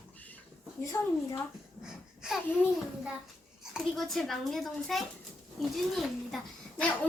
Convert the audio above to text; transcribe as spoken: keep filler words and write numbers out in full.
유성입니다. 유민입니다. 그리고 제 막내 동생 유준이입니다. 네,